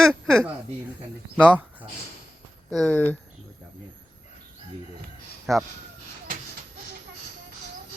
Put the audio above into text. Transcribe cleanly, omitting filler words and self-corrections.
ว่าดีเหมือนกันดิ เนาะ ครับ เออ มือจับนี่ดีเลย ครับ